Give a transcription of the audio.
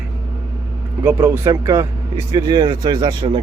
GoPro 8 i stwierdziłem, że coś zacznę.